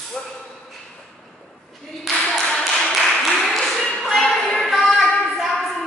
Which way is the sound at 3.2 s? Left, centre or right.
Centre.